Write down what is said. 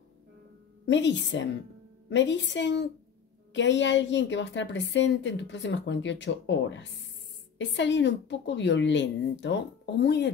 Me dicen que hay alguien que va a estar presente en tus próximas 48 horas. Es alguien un poco violento o muy